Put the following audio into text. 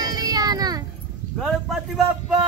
Ganpati Bappa.